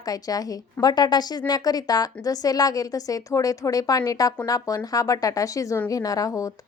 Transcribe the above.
टाकायचे आहे. बटाटा शिजण्याकरिता जसे लागेल तसे थोडे थोडे पाणी टाकून आपण हा बटाटा शिजवून घेणार आहोत.